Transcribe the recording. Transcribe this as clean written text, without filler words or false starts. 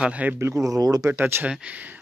है, बिल्कुल रोड पे टच है।